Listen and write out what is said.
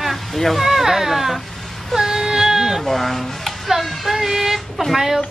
Ayaw, tagay lang ko. Ano ba? Pagpalit. Pangayo.